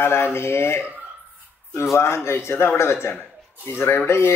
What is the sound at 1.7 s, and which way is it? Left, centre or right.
Speech, left.